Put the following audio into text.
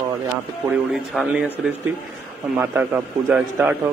और यहाँ पे पूरी उड़ी छान ली है सृष्टि और माता का पूजा स्टार्ट हो।